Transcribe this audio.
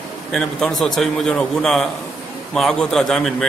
એને 326 મુજબનો ગુનામાં આગોતરા જામીન.